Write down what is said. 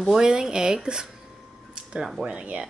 Boiling eggs. They're not boiling yet.